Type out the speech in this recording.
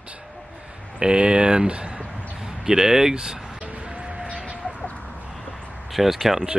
And get eggs. Shanna's counting chickens.